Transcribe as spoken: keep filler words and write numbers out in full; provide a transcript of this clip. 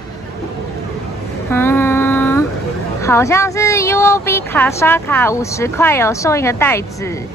嗯，好像是 U O B 卡刷卡五十块有送一个袋子。